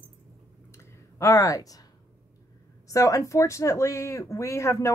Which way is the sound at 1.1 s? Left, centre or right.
Left.